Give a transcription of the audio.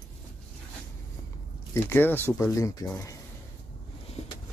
Y queda súper limpio.